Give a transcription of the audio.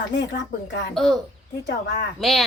เลขลับบึงกาฬ เออ ที่เจ้าว่า แม่